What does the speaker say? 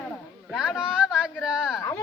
ஏடா வாங்குற? அவன்.